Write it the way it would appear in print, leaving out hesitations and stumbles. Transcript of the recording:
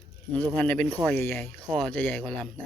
หนูสุพรรณเนี่ยเป็นข้อใหญ่ๆ ข้อจะใหญ่กว่าลำ